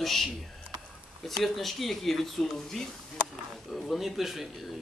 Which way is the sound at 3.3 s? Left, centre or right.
Centre.